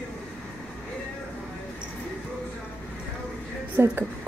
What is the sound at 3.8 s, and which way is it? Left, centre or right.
Speech, right.